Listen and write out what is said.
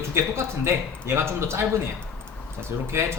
두 개 똑같은데 얘가 좀 더 짧으네요. 그래서 이렇게.